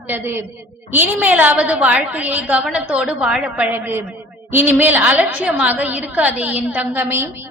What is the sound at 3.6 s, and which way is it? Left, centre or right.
A woman's voice, right.